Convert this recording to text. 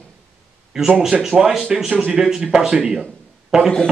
E os homossexuais têm os seus direitos de parceria. Podem